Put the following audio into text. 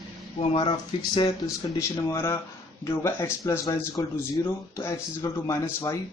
वो हमारा फिक्स है, तो इस कंडीशन में हमारा जो होगा x plus y is equal to 0, तो x is equal to minus y।